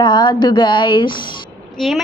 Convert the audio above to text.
రావద్దు గాయ్స్.